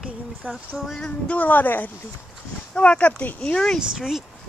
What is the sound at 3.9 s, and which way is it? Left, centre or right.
Speech, centre.